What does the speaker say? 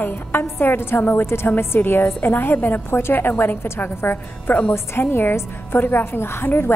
Hi, I'm Sarah DiToma with DiToma Studios, and I have been a portrait and wedding photographer for almost 10 years, photographing 100